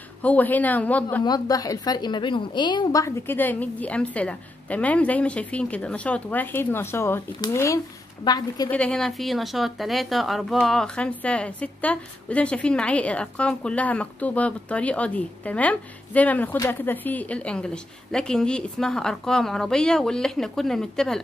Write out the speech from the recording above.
هو هنا موضح الفرق ما بينهم إيه، وبعد كده مدي أمثلة. تمام، زي ما شايفين كده نشاط 1، نشاط 2، بعد كده هنا في نشاط 3، 4، 5، 6، وزي ما شايفين معايا الأرقام كلها مكتوبة بالطريقة دي. تمام، زي ما بناخدها كده في ال English، لكن دي اسمها أرقام عربية واللي إحنا كنا بنكتبها.